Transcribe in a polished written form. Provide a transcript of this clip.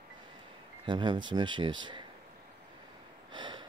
I'm having some issues.